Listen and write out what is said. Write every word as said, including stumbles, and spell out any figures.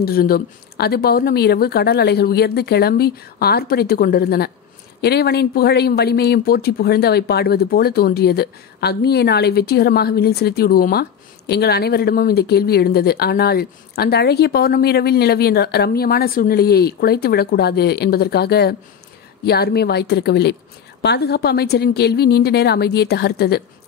இருந்தோம். அது பௌர்ணமி இரவு. கடல் அலைகள் உயர்ந்து கிளம்பி ஆர்ப்பரித்துக் கொண்டிருந்தன. இறைவனின் புகழையும் வலிமையையும் போற்றி புகழ்ந்து அவை பாடுவது போல தோன்றியது. அக்னியை நாளை வெற்றிகரமாக விண்ணில் செலுத்தி விடுவோமா? எங்கள் அனைவரிடமும் இந்த கேள்வி எழுந்தது. ஆனால் அந்த அழகிய பௌர்ணமி இரவில் நிலவிய ரம்யமான சூழ்நிலையை குலைத்து விடக்கூடாது என்பதற்காக யாருமே வாய்த்திருக்கவில்லை. பாதுகாப்பு அமைச்சரின் கேள்வி நீண்ட நேர அமைதியை தகர்த்தது.